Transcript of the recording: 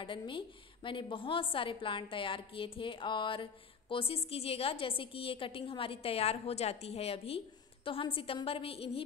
Garden में मैंने बहुत सारे प्लांट तैयार किए थे और कोशिश कीजिएगा, जैसे कि ये कटिंग हमारी तैयार हो जाती है अभी, तो हम सितंबर में इन्हीं।